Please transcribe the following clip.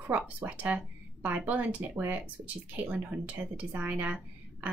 Crop Sweater by Bolland Knitworks, which is Caitlin Hunter, the designer.